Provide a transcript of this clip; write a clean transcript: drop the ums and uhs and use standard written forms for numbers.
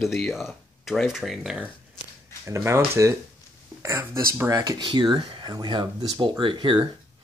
To the drivetrain there. And to mount it, I have this bracket here, and we have this bolt right here.